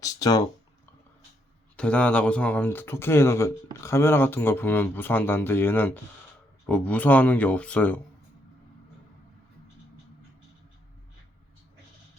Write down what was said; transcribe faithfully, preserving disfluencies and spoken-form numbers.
진짜 대단하다고 생각합니다. 토케이는 그 카메라 같은 걸 보면 무서워한다는데 얘는 뭐 무서워하는 게 없어요.